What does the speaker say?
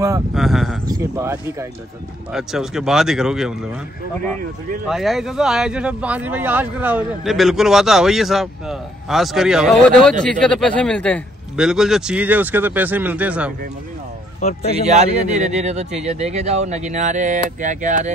हाँ। उसके बाद ही कर लो सब। अच्छा, उसके बाद ही करोगे मतलब? हाँ। आया तो आया जो सब 5 रुपये आज कर रहा हो। नहीं बिल्कुल बात है ही साहब, आज करिए। वो देखो चीज के तो पैसे मिलते हैं। बिल्कुल, जो चीज है उसके तो पैसे मिलते हैं साहब। और चीजें आ रही है धीरे धीरे, तो चीजें देखे जाओ, नगीने आ रहे क्या क्या आ रहे।